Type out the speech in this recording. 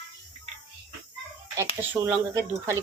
একটা শুকনো লঙ্কাকে দুফালি।